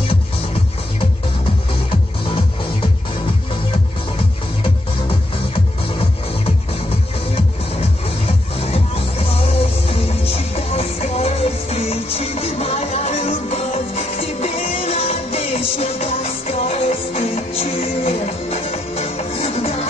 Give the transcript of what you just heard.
До скорой встречи, моя любовь к тебе навечно. До скорой встречи.